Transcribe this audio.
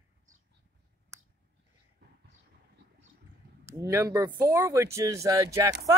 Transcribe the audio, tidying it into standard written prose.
Number 4, which is Jack